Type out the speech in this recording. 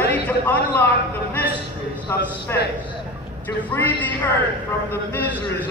Ready to unlock the mysteries of space, to free the Earth from the miseries.